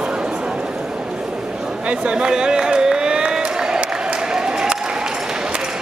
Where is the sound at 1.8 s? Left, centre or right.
Right.